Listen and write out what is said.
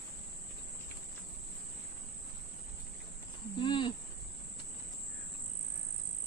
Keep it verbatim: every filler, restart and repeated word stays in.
Hmm.